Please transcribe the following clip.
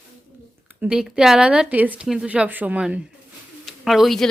দেখতে আলাদা, টেস্ট কিন্তু সব সমান। আর ওই যে।